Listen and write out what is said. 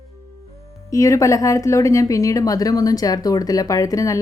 ഈ ഒരു പലഹാരത്തിലോട്ട് ഞാൻ പിന്നീട് മധുരമൊന്നും ചേർത്ത് കൊടുത്തില്ല. പഴത്തിന് നല്ല